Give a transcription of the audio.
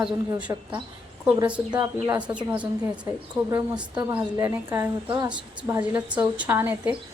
भाजून घेऊ शकता. खोबरंसुद्धा आपल्याला असंच भाजून घ्यायचं आहे. खोबरं मस्त भाजल्याने काय होतं, अशीच भाजीला चव छान येते.